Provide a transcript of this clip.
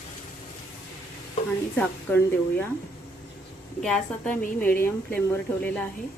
आणि झाकण देऊया. गॅस आता मी मीडियम फ्लेमवर ठेवलेला आहे.